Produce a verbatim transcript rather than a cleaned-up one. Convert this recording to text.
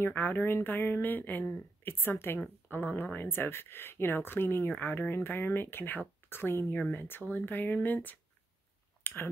Your outer environment, and it's something along the lines of, you know, cleaning your outer environment can help clean your mental environment. Um,